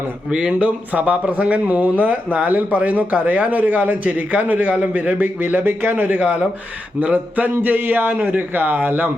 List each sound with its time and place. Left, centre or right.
0.3 s speech: centre
0.9 s speech: right
6.1 s speech: right